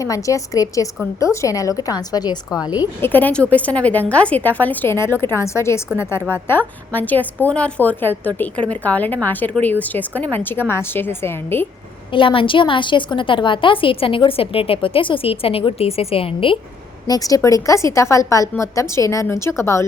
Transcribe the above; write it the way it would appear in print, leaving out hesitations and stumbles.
మంచిగా స్క్రేప్ చేసుకుంటూ స్ట్రైనర్లోకి ట్రాన్స్ఫర్ చేసుకోవాలి. ఇక్కడ నేను చూపిస్తున్న విధంగా సీతాఫల్ని స్ట్రైనర్లోకి ట్రాన్స్ఫర్ చేసుకున్న తర్వాత మంచిగా spoon are fork help తోటి, ఇక్కడ మీరు కావాలంటే మ్యాషర్ కూడా యూస్ చేసుకొని మంచిగా మ్యాష్ చేసేసేయండి. ఇలా మంచిగా మ్యాష్ చేసుకున్న తర్వాత సీడ్స్ అన్ని కూడా సెపరేట్ అయిపోతాయి. సో సీడ్స్ అన్ని కూడా తీసేసేయండి. నెక్స్ట్ ఇప్పుడు ఇంకా సీతాఫల్ పల్ప్ మొత్తం స్ట్రైనర్ నుంచి ఒక బౌల్.